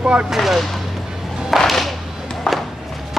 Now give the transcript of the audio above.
Party line.